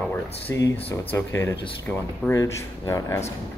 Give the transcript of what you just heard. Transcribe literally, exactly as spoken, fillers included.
We're at sea, so it's okay to just go on the bridge without asking.